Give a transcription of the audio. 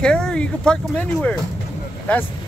Care. You can park them anywhere. That's.